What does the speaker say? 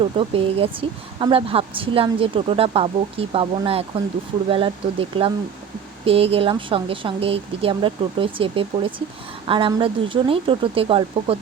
টোটো পেয়ে গেছি। আমরা ভাবছিলাম যে টোটোটা পাবো কি পাবো না, এখন দুপুরবেলার তো দেখলাম পেয়ে গেলাম সঙ্গে সঙ্গে। একদিকে আমরা টোটোয় চেপে পড়েছি আর আমরা দুজনেই টোটোতে গল্প।